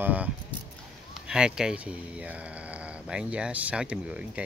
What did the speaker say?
Hai cây thì bán giá 650 cây.